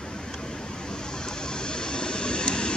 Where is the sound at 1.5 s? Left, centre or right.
Left.